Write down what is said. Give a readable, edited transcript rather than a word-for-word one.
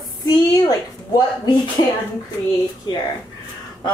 See like what we can create here.